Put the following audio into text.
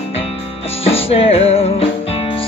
She said.